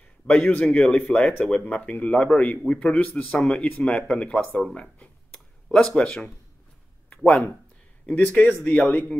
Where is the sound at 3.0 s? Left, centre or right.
Left.